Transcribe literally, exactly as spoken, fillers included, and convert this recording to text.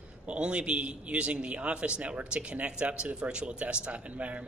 We'll only be using the office network to connect up to the virtual desktop environment.